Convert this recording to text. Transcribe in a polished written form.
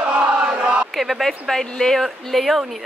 Oké, we hebben even bij Leonidas.